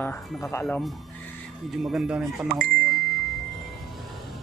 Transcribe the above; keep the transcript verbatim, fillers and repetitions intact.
Nakakaalam. Medyo maganda na yung panahon ngayon.